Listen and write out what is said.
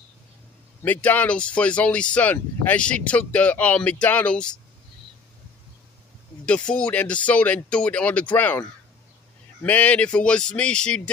McDonald's for his only son, and she took the McDonald's, the food and the soda, and threw it on the ground. Man, if it was me, she